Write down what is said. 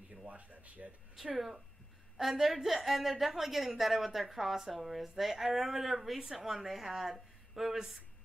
You can watch that shit. True. And they're definitely getting better with their crossovers. I remember the recent one they had where it was.